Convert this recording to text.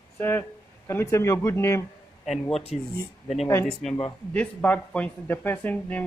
Sir, can you tell me your good name? And what is the name of this member? This bag, for instance, the person name.